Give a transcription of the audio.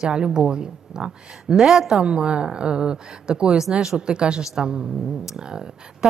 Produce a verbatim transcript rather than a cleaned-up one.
Любов'ю. Да? Не там е, е, такою, знаєш, от ти кажеш там, е, та.